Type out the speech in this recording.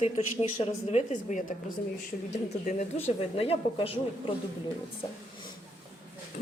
Точніше роздивитись, бо я так розумію, що людям туди не дуже видно. Я покажу і продублюю це.